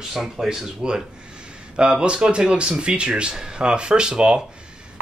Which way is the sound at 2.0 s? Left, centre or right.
Right.